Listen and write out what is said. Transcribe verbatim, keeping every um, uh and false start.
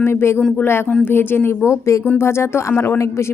আমি বেগুনগুলো এখন ভেজে নিব। বেগুন ভাজা তো আমার অনেক বেশি।